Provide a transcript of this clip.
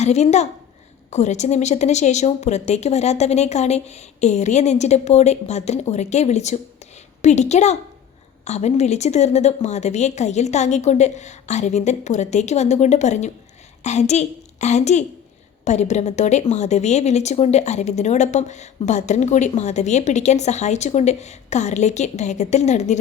അരവിന്ദ! കുറച്ചു നിമിഷത്തിന് ശേഷവും പുറത്തേക്ക് വരാത്തവനെ കാണെ ഏറിയ നെഞ്ചിടിപ്പോടെ ഭദ്രൻ ഉറക്കെ വിളിച്ചു, പിടിക്കടാ! അവൻ വിളിച്ചു തീർന്നതും മാധവിയെ കയ്യിൽ താങ്ങിക്കൊണ്ട് അരവിന്ദൻ പുറത്തേക്ക് വന്നുകൊണ്ട് പറഞ്ഞു, ആൻറ്റി, ആൻറ്റി. പരിഭ്രമത്തോടെ മാധവിയെ വിളിച്ചുകൊണ്ട് അരവിന്ദനോടൊപ്പം ഭദ്രൻ കൂടി മാധവിയെ പിടിക്കാൻ സഹായിച്ചുകൊണ്ട് കാറിലേക്ക് വേഗത്തിൽ നടന്നിരുന്നു.